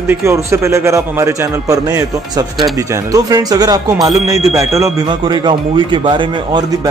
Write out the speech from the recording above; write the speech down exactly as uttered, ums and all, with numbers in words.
देखिए और उससे पहले अगर आप हमारे चैनल पर नए हैं तो subscribe the channel. तो फ्रेंड्स, अगर आपको मालूम नहीं the battle of Bhima Koregaon movie के बारे में और दी।